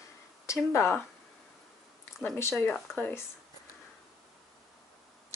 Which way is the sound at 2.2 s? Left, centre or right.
Left.